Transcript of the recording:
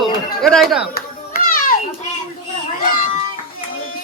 এটা এটা।